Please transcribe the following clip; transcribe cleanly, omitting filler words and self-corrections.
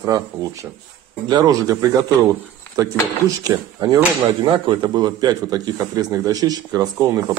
Лучше. Для розжига приготовил такие вот кучки. Они ровно одинаковые. Это было 5 вот таких отрезанных дощечек, расколотые.